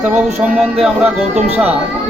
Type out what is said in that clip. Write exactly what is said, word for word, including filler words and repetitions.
ডাক্তারবাবু সম্বন্ধে আমরা গৌতম শাহ।